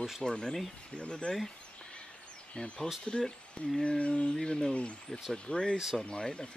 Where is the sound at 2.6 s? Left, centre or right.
Left.